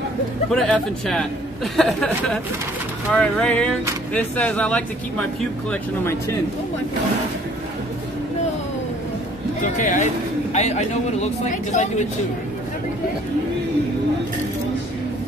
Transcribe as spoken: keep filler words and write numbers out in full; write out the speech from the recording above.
Put an F in chat. All right, right here. This says I like to keep my pube collection on my chin. Oh my god. No. It's okay. I, I, I know what it looks like because I do it too. Every day.